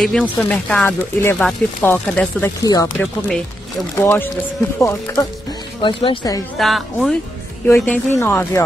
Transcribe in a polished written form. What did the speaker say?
Vir no supermercado e levar pipoca dessa daqui, ó, pra eu comer. Eu gosto dessa pipoca. Gosto bastante, tá? 1,89, ó.